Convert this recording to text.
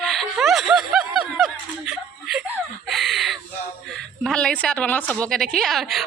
ভাল লাগিছে আৰু তোমালোকক চবকে দেখি। আৰু।